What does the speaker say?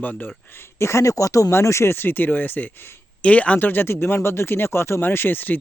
বন্দর। এখানে কত মানুষের স্মৃতি রয়েছে। এই আন্তর্জাতিক বিমানবন্দরকে নিয়ে কত মানুষের স্মৃতি।